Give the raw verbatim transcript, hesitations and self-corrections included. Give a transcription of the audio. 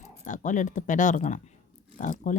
താക്കോലെടുത്ത് പെര തുറക്കണം. താക്കോൽ.